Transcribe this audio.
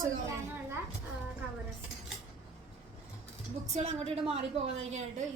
പൊതിയാനുള്ള cover. ബുക്സുകൾ അങ്ങോട്ടും ഇങ്ങോട്ടും മാറി പോകാതിരിക്കാനായിട്ട്.